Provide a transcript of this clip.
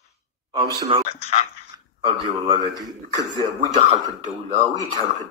راهم سمعوا. أودي والله لا كذاب ويدخل في الدولة ويتهم في.